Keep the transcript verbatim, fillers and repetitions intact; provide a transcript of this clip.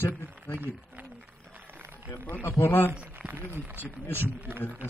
Ξέρετε τι θα γίνει. Ε, πρώτα απ' όλα, πριν ξεκινήσουμε τη διαδικασία,